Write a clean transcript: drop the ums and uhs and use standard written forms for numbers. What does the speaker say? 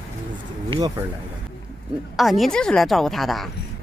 5月份来的。啊，您这是来照顾他的？